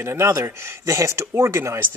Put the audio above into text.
In another, they have to organize.